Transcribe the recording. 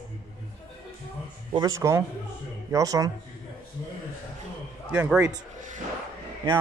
Well, this is cool. You're awesome. Yeah, great. Yeah.